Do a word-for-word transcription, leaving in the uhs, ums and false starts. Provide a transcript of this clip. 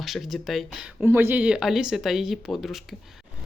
Наших дітей, у моєї Аліси та її подружки.